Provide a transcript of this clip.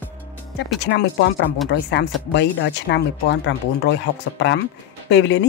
ចាប់ពីឆ្នាំ1933ដល់ឆ្នាំ1965 ពេលវេលានេះ។